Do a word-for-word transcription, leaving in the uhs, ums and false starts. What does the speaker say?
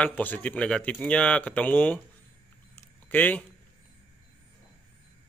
Positif negatifnya ketemu. Oke.